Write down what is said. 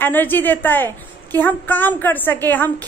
Energy देता है कि हम काम कर सके, हम।